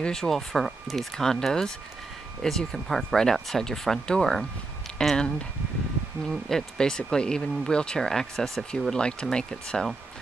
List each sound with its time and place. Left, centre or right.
0.0 s speech: centre
6.2 s speech: centre